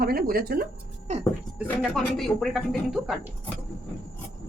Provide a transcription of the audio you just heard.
হবে না বোঝার জন্য। হ্যাঁ, তো সেম দেখো, আমি কিন্তু এই ওপরের কাটিংটা কিন্তু কাটবো।